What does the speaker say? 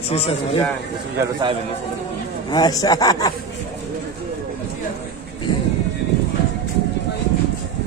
Sí, eso ya lo saben, eso.